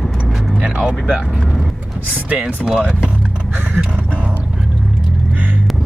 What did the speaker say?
And I'll be back. Stance life.